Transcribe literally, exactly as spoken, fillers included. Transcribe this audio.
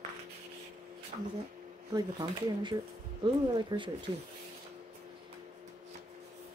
Look at that. I like the palm tree on her shirt. Ooh, I like her shirt too.